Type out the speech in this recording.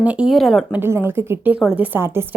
പിന്നെ ഈ ഒരു അലോട്ട്മെൻറ്റിൽ നിങ്ങൾക്ക് കിട്ടിയ കോളേജ് സാറ്റിസ്ഫൈ